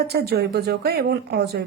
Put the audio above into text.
হচ্ছে জৈব যৌগ এবং অজৈব।